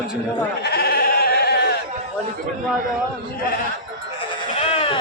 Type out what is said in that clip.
వచ్చినారు.